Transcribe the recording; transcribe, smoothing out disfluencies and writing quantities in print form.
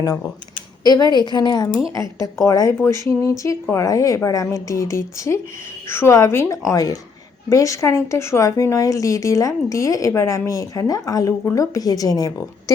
নেব। এবার এখানে আমি একটা কড়াই বসিয়ে নিয়েছি। কড়াইয়ে এবার আমি দিয়ে দিচ্ছি সয়াবিন অয়েল। বেশ খানিকটা সয়াবিন অয়েল দিয়ে দিলাম। দিয়ে এবার আমি এখানে আলুগুলো ভেজে নেব।